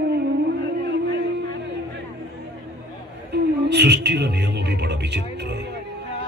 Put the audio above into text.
ସୃଷ୍ଟିର ନିୟମ ବି ବଡ଼ ବିଚିତ୍ର।